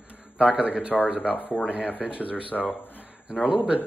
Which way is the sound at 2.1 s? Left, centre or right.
Left.